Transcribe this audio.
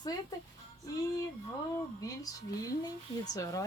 І в більш вільний від.